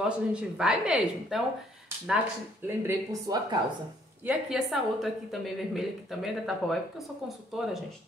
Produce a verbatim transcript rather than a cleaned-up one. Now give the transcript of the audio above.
Gosta, a gente vai mesmo. Então, Nath, lembrei por sua causa. E aqui essa outra aqui também vermelha, que também é da Tupperware, porque eu sou consultora, gente.